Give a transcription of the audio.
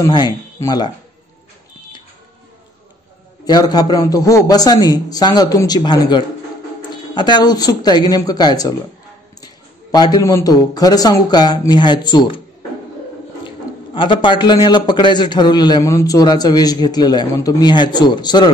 नाही मला. यावर खापऱ्या म्हणतो, हो बसा नी, सांगा तुमची भानगड. आता याला उत्सुकता आहे की नेमकं काय चालू आहे. पाटील म्हणतो, खरं सांगू का, मी हाय चोर. आता पाटलाने याला पकडायचं ठरवलेलं आहे म्हणून चोराचा वेश घेतलेला आहे. म्हणतो मी हाय चोर सरळ.